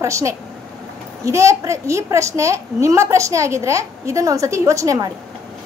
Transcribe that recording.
ಪ್ರಶ್ನೆ. ಈ ಪ್ರಶ್ನೆ ನಿಮ್ಮ ಪ್ರಶ್ನೆ ಆಗಿದ್ರೆ ಇದನ್ನು ಒಂದ್ಸತಿ ಯೋಚನೆ ಮಾಡಿ.